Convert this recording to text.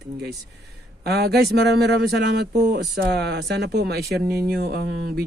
Guys. Guys, maraming maraming salamat po sa sana po ma-share ninyo ang video.